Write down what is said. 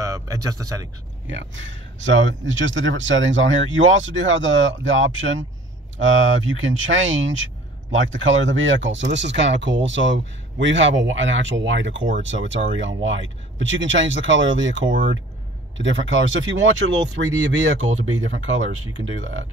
adjust the settings. Yeah. So it's just the different settings on here. You also do have the option if you can change like the color of the vehicle. So this is kind of cool. So we have an actual white Accord, so it's already on white, but you can change the color of the Accord to different colors. So if you want your little 3D vehicle to be different colors, you can do that.